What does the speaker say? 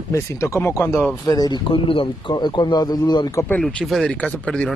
Me siento como cuando Federico y Ludovico, cuando Ludovico Pelucci y Federica se perdieron.